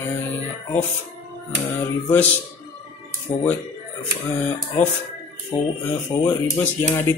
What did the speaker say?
Off, reverse, forward, off, forward, reverse. Yang ada.